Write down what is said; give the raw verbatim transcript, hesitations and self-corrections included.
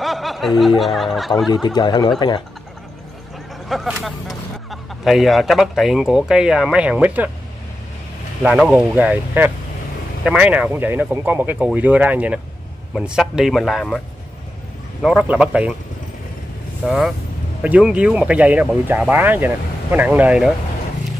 Thì còn gì tuyệt vời hơn nữa cả nhà. Thì cái bất tiện của cái máy hàng mít á, là nó gồ ghề ha. Cái máy nào cũng vậy, nó cũng có một cái cùi đưa ra như vậy nè, mình xách đi mình làm á, nó rất là bất tiện. Đó, nó dướng díu mà cái dây nó bự chà bá vậy nè, nó nặng nề nữa.